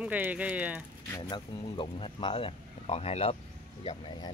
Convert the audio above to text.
Cái này nó cũng muốn rụng hết mớ rồi, còn hai lớp, cái dòng này hai.